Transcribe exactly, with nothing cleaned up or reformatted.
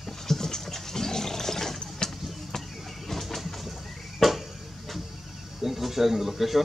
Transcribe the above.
Thank you for sharing the location.